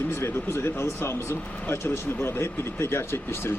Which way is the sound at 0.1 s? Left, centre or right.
Left.